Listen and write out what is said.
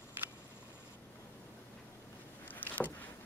(no speech)